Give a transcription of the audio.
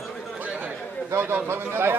যাও যাও।